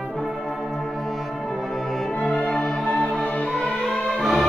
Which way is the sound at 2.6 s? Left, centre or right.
Centre.